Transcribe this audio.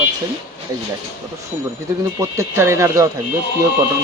পাচ্ছেন, এই যে দেখেন কত সুন্দর, ভিতরে কিন্তু প্রত্যেকটা রেনার দেওয়া থাকবে, পিওর কটন।